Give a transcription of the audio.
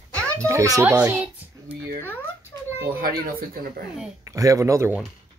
Okay, say bye. Weird. Well, how do you know if it's gonna burn? I have another one.